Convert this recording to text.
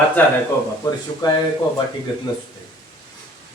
झालाय कोबा परशु काय कोबा टिकत नसतोय.